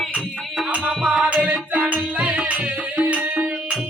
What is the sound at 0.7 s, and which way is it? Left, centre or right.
Music, right.